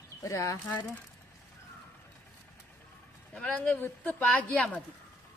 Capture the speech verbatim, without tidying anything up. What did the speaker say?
ഒരാഹാരം. നമ്മളങ്ങ് വിത്ത് പാകിയാ മതി.